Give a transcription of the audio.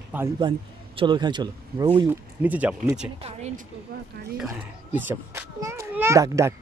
পানি পানি, চলো ওখানে চলো, আমরা ওই নিচে যাবো, নিচে নিচে যাবো। ডাক ডাক।